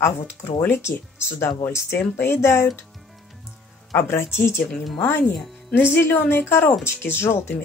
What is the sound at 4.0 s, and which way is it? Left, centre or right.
Speech, left.